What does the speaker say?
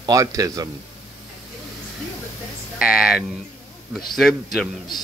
Autism and the symptoms.